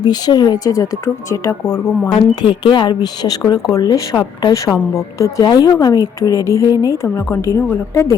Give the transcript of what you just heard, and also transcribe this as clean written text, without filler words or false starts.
বিশ্বাস হয়েছে যতটুকু যেটা করব মন থেকে আর বিশ্বাস করে করলে সবটাই সম্ভব। তো যাই হোক, আমি একটু রেডি হয়ে নেই, তোমরা কন্টিনিউ ব্লগটা।